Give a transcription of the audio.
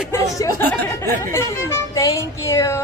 Sure. Thank you.